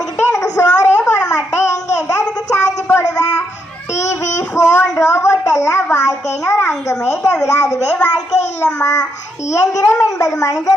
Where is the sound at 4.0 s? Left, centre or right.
Left.